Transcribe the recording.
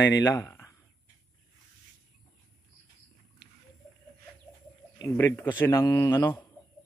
Nila. Inbreed kasi ng ano.